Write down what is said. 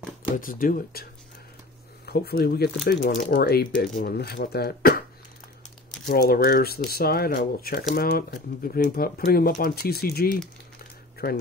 Let's do it. Hopefully we get the big one, or a big one. How about that? Put all the rares to the side. I will check them out. I've been putting them up on TCG. Trying